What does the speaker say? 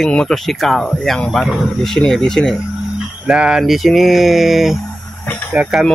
Motosikal yang baru di sini. Dan di sini akan.